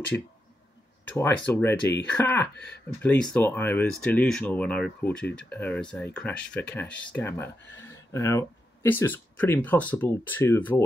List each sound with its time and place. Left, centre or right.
1.0 s speech: centre